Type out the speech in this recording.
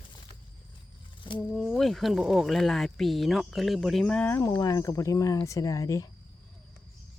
โอ้ยเพิ่นบ่ออกหลายๆปีเนาะก็เลยบ่ได้มาเมื่อวานก็บ่ได้มาเสียดายเด้